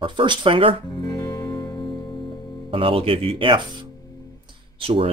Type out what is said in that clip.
Our first finger, and that'll give you F. So we're